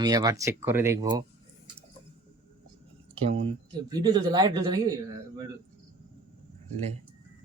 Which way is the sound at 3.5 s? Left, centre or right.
Centre.